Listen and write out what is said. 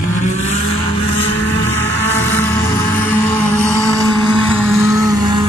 (no speech)